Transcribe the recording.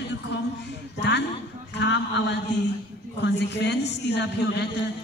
Gekommen. Dann kam aber die Konsequenz dieser Pirouette.